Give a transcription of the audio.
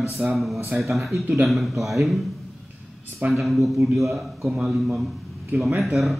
Bisa menguasai tanah itu dan mengklaim sepanjang 22,5 km.